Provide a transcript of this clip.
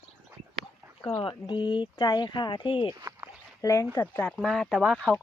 ก็ดีใจค่ะที่ แล้งจัดๆมาแต่ว่าเขา